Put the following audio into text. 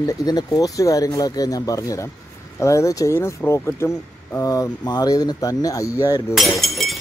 ഇതിൻ്റെ കോസ്റ്റ് കാര്യങ്ങളൊക്കെ ഞാൻ പറഞ്ഞുതരാം. അതായത് ചെയിനും സ്പ്രോക്കറ്റും മാറിയതിന് തന്നെ 5000 രൂപ ആയിട്ടുണ്ട്.